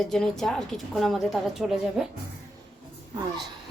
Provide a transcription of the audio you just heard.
জন্যই চা, আর কিছুক্ষণের মধ্যে তারা চলে যাবে। আর।